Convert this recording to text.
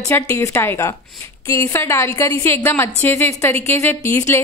अच्छा टेस्ट आएगा। केसर डालकर इसे एकदम अच्छे से इस तरीके से पीस ले।